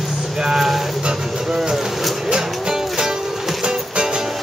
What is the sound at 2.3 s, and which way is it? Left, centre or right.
Music, centre.